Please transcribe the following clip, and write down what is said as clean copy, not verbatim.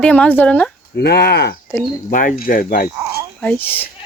দিয়ে মাছ ধরে না? না। তাহলে? 22 দেয়, 22। 22।